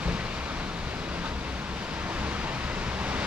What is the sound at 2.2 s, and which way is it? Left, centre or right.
Pink noise, right.